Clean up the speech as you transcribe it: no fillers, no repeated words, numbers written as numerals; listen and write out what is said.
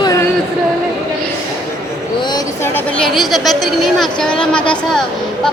होय, दुसऱ्या डब्यात, लेडीज डब्यात तर की नाही, मागच्या वेळेला माझा असा.